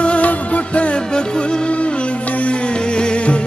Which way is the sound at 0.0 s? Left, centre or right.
Left.